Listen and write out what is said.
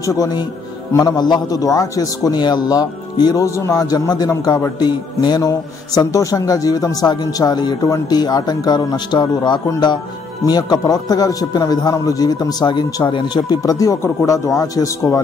మనం అల్లాహతో దుఆ చేసుకుని, అల్లాహ్ ఈరోజు నా జన్మదినం కాబట్టి నేను సంతోషంగా జీవితం సాగించాలి, ఎటువంటి ఆటంకాలు నష్టాలు రాకుండా మీ యొక్క ప్రవక్త గారు చెప్పిన విధానంలో జీవితం సాగించాలి అని చెప్పి ప్రతి ఒక్కరు కూడా దుఆ చేసుకోవాలి.